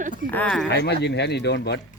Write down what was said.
ให้มายืนแถวนี้โดนเบิด